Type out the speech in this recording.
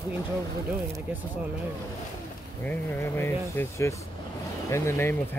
We enjoy what we're doing. I guess that's all that matters. I mean, it's just in the name of.